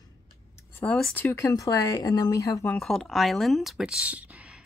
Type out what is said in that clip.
So that was Two Can Play, and then we have one called Island, which